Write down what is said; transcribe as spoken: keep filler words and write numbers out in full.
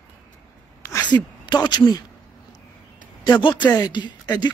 As he touch me, they go tell Eddie. Eddie.